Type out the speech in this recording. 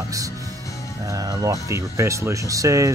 Like the repair solution says.